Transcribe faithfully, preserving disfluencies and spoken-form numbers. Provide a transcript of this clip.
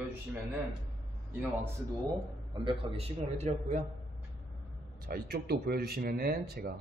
보여주시면은 이너 왁스도 완벽하게 시공을 해드렸고요. 자, 이쪽도 보여주시면은 제가.